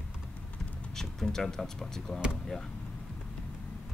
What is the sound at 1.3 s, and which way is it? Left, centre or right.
Speech, centre.